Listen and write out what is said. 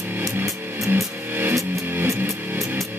(no speech)